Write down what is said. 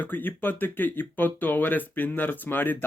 20ಕ್ಕೆ 20 ಅವರೇ ಸ್ಪಿನ್ನರ್ಸ್ ಮಾಡಿ.